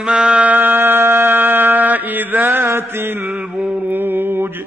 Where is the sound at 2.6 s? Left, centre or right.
Right.